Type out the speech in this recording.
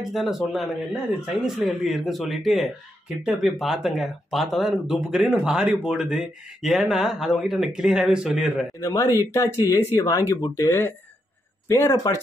தானே சொன்னானுங்க, என்ன அது சைனீஸில் எழுதி இருக்குன்னு சொல்லிட்டு கிட்ட போய் பார்த்தேங்க. பார்த்தா தான் எனக்கு துப்புக்கிறேன்னு வாரி போடுது. ஏன்னா அதை உங்ககிட்ட நான் கிளியராகவே சொல்லிடுறேன். இந்த மாதிரி இட்டாச்சி ஏசியை வாங்கி போட்டு பேரை படிச்சு.